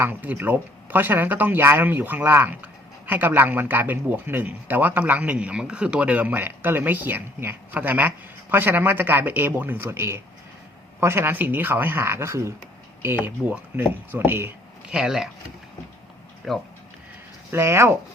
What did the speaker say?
งติดลบ เพราะฉะนั้นก็ต้องย้ายมันมาอยู่ข้างล่าง ให้กำลังมันกลายเป็นบวก1แต่ว่ากำลัง1มันก็คือตัวเดิมมาแหละ ก็เลยไม่เขียนไง เข้าใจไหมเพราะฉะนั้นมันจะกลายเป็น a บวก1ส่วน a เพราะฉะนั้นสิ่งที่เขาให้หาก็คือ a บวก1ส่วน a แค่แหละ จบ แล้ว